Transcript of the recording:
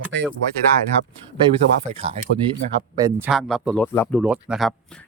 เป้ไว้ใจได้นะครับเป้วิศวะฝ่ายขายคนนี้นะครับ เป็นช่างรับตัวรถรับดูรถนะครับ